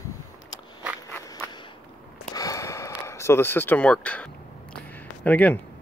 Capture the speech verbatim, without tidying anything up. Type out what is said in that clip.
So the system worked. And again,